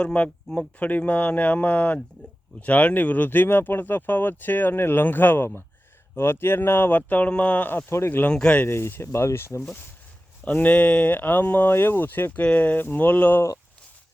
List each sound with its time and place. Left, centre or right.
0.0 s speech: left
7.3 s speech: left
7.7 s speech: left
8.3 s speech: centre
8.6 s speech: left
10.4 s speech: left
11.7 s speech: left
12.4 s speech: left